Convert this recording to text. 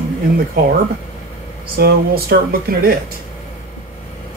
In the carb. So we'll start looking at it.